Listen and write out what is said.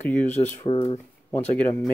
Could use this for once I get a